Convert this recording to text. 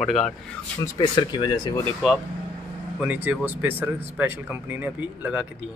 Mudguard, उन spacer की वजह से। वो देखो आप, वो नीचे वो spacer special company ने अभी लगा के दिए।